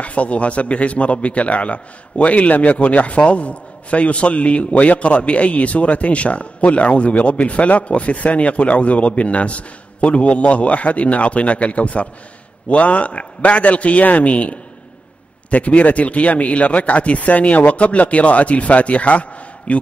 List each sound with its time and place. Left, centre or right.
0.0 s a man's voice: left